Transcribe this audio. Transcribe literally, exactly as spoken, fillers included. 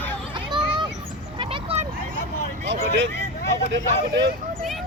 เอาคนดึงเอาคนดึงเอาคนดึง.